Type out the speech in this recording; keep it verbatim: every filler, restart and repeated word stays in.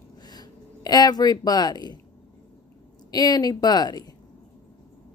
Everybody. Anybody.